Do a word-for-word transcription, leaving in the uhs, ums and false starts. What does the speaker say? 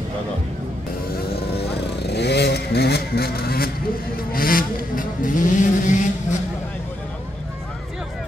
Da, da.